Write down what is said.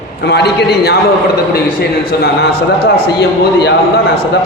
நம்ம அடிக்கடி ஞாபகப்படுத்தக்கூடிய விஷயம் என்னன்னு சொன்னால், நான் சதக்கா செய்யும் போது யாரெல்லாம் நான் சதக்கா